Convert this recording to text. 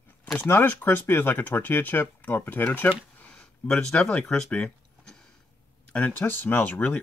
It's not as crispy as like a tortilla chip or a potato chip, but it's definitely crispy. And it just smells really